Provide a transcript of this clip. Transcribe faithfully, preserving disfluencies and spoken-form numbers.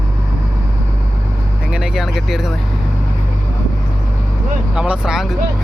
എങ്ങനെയൊക്കെയാണ് കെട്ടിയെടുക്കുന്നത് നമ്മളെ സ്രാങ്ക്.